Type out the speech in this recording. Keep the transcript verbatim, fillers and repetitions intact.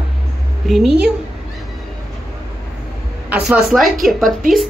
Применим. А с вас лайки, подписки.